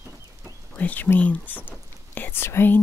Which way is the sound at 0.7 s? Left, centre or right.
Left.